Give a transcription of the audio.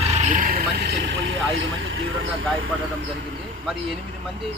8 మంది చనిపోయి 5 మంది తీవ్రంగా గాయపడడం జరిగింది. మరి 8 మంది